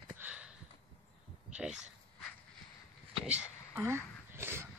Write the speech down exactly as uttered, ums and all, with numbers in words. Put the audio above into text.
Trace. Trace. Uh-huh.